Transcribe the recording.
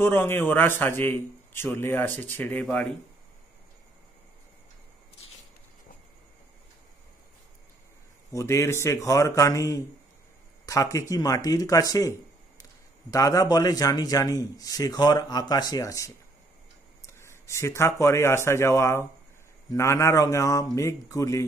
রঙে ওরা সাজে, চলে আসে ছেড়ে বাড়ি। ওদের সে ঘর কানি থাকে কি মাটির কাছে? দাদা বলে জানি জানি সে ঘর আকাশে আছে। সেথা করে আসা যাওয়া নানা রঙা মেঘগুলি।